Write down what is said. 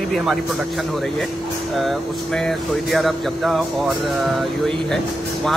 भी हमारी प्रोडक्शन हो रही है उसमें सऊदी अरब, जद्दा और UAE है। वहाँ।